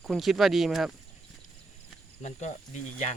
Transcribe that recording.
คุณคิดว่าดีไหมครับ มันก็ดีอีกอย่าง